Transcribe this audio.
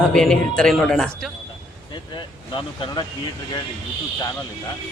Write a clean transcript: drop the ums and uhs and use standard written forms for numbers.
ಏನು ಹೇಳ್ತಾರೆ ನೋಡೋಣ. ಸ್ನೇಹಿತರೆ, ನಾನು ಕನ್ನಡ ಕ್ರಿಯೇಟರ್ಗೆ ಯೂಟ್ಯೂಬ್ ಚಾನಲ್ ಇಲ್ಲ.